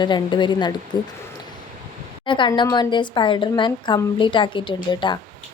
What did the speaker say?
രണ്ടുപേരും നടുക്ക്. കണ്ണമോന്റെ Spiderman complete ആക്കിയിട്ടുണ്ട് കേട്ടോ.